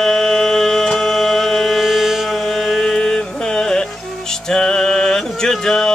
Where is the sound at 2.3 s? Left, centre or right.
Centre.